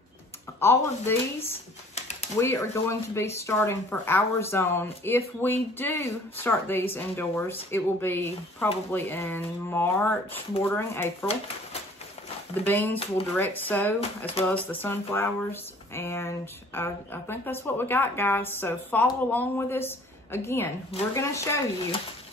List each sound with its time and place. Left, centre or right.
0.6 s speech: centre
12.6 s speech: centre